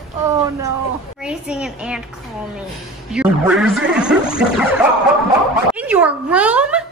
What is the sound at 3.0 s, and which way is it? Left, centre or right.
A man's voice, centre.